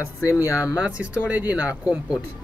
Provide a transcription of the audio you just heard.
Sehemu ya mass storage na comport.